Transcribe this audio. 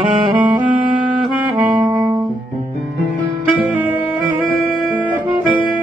(no speech)